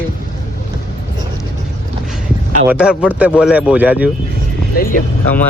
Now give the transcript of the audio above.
આ વધારે પડતે બોલે બહુ જાજુ. લઈ લ્યો. અમારે.